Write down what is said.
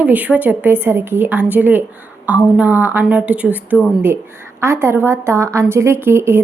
విశ్వ చెప్పేసరికి అంజలి అవునా అన్నట్టు చూస్తూ ఉంది. ఆ తర్వాత అంజలికి.